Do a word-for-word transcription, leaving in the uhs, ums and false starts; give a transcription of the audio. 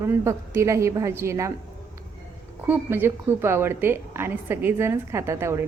भक्तीला ही भाजी ना खूप म्हणजे खूप आवडते आणि सगळेजणच खातात आवडेल.